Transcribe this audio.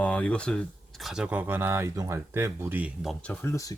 이것을 가져가거나 이동할 때 물이 넘쳐 흐를 수.